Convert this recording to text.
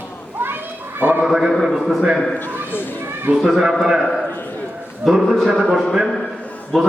আমার কথা কি আপনারা বুঝতেছেন? বুঝতেছেন আপনারা? ধৈর্যের সাথে বসবেন। বোঝা।